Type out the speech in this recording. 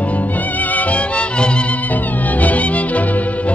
(no speech)